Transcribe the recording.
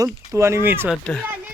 तू आणि मीच वाटतं.